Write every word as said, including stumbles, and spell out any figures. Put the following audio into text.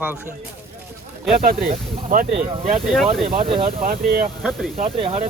ભાવ છે. એકત્રીસ, બત્રીસ, તેત્રીસ, ચોત્રીસ, પાંત્રીસ, પાંત્રીસ, છત્રીસ, છત્રીસ, સાડત્રીસ.